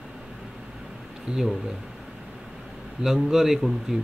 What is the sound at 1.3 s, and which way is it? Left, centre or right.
Speech, centre.